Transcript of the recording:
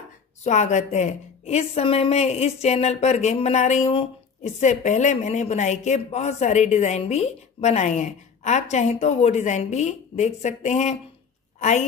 स्वागत है। इस समय मैं इस चैनल पर गेम बना रही हूँ। इससे पहले मैंने बुनाई के बहुत सारे डिज़ाइन भी बनाए हैं, आप चाहें तो वो डिज़ाइन भी देख सकते हैं। आइए।